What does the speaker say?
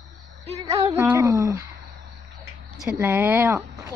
เสร็จแล้ว